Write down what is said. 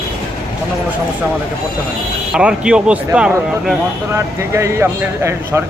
অন্য কোনো সমস্যা আমাদেরকে পড়তে হয় না। আর কি অবস্থা? আর আপনার মন্ত্রণালয় থেকেই আপনার সরকার।